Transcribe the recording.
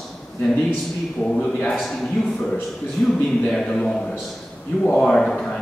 Then these people will be asking you first, because you've been there the longest. You are the kind